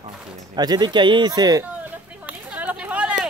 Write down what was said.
Así es de que ahí se... Los frijoles.